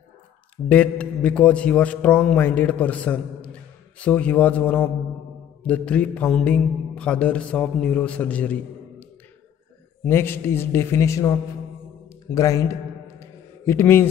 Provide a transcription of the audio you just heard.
Death because he was strong-minded person. So he was one of the three founding fathers of neurosurgery. Next is definition of grind. It means